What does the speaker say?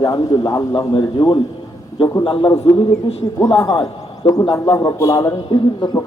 আমিলু লাআল্লাহুম ইয়ারজিউন। যখন আল্লাহর জমিনে বেশি গুনাহ হয় তখন আল্লাহ রাব্বুল আলামিন বিভিন্ন প্রকার।